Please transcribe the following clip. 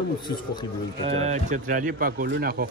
سیز خوښی بوین په چترال؟ چترالی پکولونه.